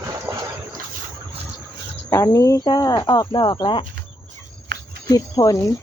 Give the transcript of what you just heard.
ตอนนี้ก็ออกดอกแล้ว ผลิผล